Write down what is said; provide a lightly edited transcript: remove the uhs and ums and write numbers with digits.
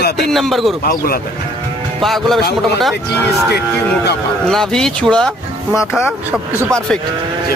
3 number গরু। পাগুলা পা গুলা বেশ মোটা মোটা। কি স্টেট, কি মোটা পা। নাভি, চূড়া, মাথা সবকিছু পারফেক্ট।